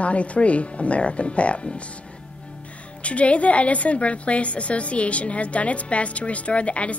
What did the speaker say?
93 American patents. Today, the Edison Birthplace Association has done its best to restore the Edison.